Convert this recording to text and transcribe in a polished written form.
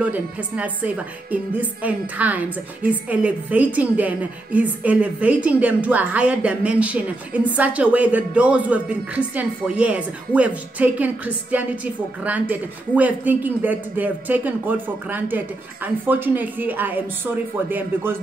Lord and personal Savior in these end times. He's elevating them. He's elevating them to a higher dimension in such a way that those who have been Christian for years, who have taken Christianity for granted, who have thinking that they have taken God for granted, unfortunately, I am sorry for them, because